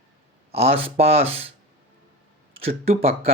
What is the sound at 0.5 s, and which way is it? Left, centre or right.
Speech, right.